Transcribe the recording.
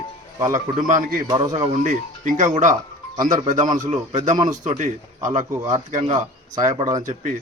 వాళ్ళ కుటుంబానికి భరోసాగా ఉండి ఇంకా కూడా అందరు పెద్ద మనసుతోటి వాళ్ళకు ఆర్థికంగా సహాయపడాలని చెప్పి.